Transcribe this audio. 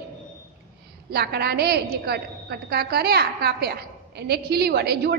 લાકડાને જે કટકા કર્યા, કાપ્યા, એને ખીલી વડે જોડી.